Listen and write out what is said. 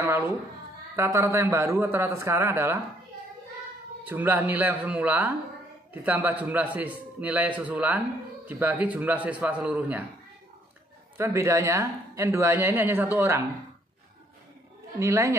Lalu, rata-rata yang baru, rata-rata sekarang adalah jumlah nilai semula ditambah jumlah nilai susulan dibagi jumlah siswa seluruhnya. Cuman bedanya N2-nya ini hanya satu orang. Nilainya.